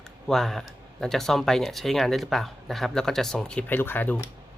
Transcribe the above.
ว่าหลังจากซ่อมไปเนี่ยใช้งานได้หรือเปล่านะครับ แล้วก็จะส่งคลิปให้ลูกค้าดู